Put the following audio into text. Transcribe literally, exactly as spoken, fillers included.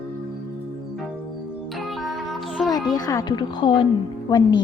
สวัสดีค่ะทุกๆคน วันนี้